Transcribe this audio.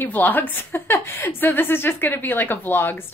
Vlogs. So this is just going to be like a vlog.